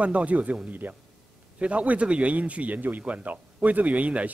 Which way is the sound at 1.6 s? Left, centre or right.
Right.